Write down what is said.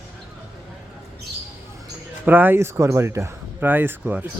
প্রায় স্কোয়ার বাড়িটা, প্রায় স্কোয়ার।